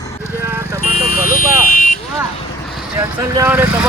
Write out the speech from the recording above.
તમારે તો ભલું બા ટેન્શન લેવાનું. તમારે.